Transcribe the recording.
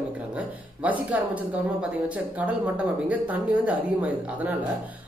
ஆரம்பிக்கிறாங்க. வசிக்க ஆரம்பிச்சதுக்கு அப்புறமா பாத்தீங்கன்னா கடல் மட்டம் அப்படிங்கிற தண்ணி வந்து அதிகமாயிருது. அதனால